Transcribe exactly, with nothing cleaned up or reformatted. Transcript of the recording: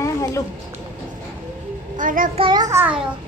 Hello.